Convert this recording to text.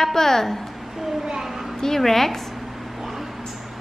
Apa? T-Rex. T-Rex?